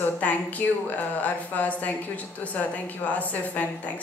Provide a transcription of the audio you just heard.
So thank you, Arfaz, thank you, Jithu sir, thank you, Asif, and thanks.